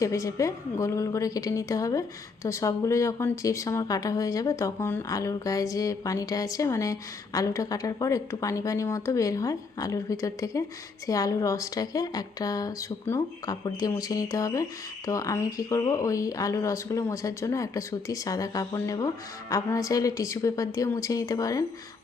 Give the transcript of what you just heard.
চেপে চেপে গোল গোল করে কেটে নিতে হবে। তো সবগুলো যখন চিপস আমার কাটা হয়ে যাবে তখন আলুর গায়ে যে পানিটা আছে, মানে আলুটা কাটার পর একটু পানি পানি মতো বের হয় আলুর ভিতর থেকে, সেই আলুর রসটাকে একটা শুকনো কাপড় দিয়ে মুছে নিতে হবে। তো আমি কি করব, ওই আলুর রসগুলো মোছার জন্য একটা সুতির সাদা কাপড় নেব। আপনারা চাইলে টিস্যু পেপার দিয়েও মুছে নিতে পারেন।